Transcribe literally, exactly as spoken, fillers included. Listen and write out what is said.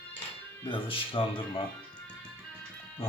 Biraz ışıklandırma.